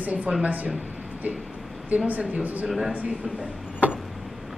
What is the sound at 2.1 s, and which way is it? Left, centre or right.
Speech, right.